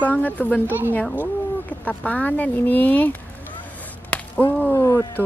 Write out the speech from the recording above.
Banget tuh bentuknya. Kita panen ini. Tuh.